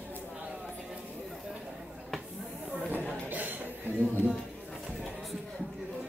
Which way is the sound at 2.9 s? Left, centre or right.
Right.